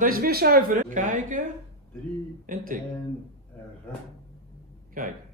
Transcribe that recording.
Deze is weer zuiver, hè? Kijken. 3 En tik. En Kijk.